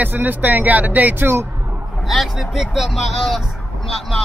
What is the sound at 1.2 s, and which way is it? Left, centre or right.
Speech, right.